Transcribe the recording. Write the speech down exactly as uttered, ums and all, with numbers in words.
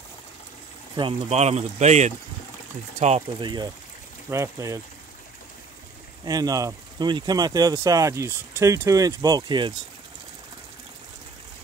From the bottom of the bed to the top of the uh, raft bed. And uh, when you come out the other side, use two two-inch bulkheads.